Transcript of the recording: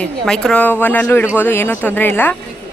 Micro ಓವನಲ್ಲೂ ಇಡ್ಬೋದು, ಏನೂ ತೊಂದರೆ ಇಲ್ಲ.